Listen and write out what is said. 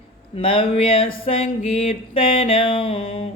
നവ്യസങ്കീർത്തനം.